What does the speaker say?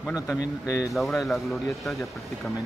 Bueno, también la obra de la Glorieta ya prácticamente.